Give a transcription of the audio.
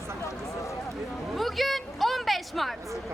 Bugün 15 Mart.